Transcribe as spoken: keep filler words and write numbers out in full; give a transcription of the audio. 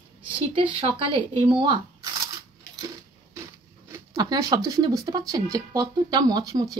শীতের সকালে এই মোয়া, আপনারা শব্দ শুনে বুঝতে পারছেন যে কতটা মচমচে।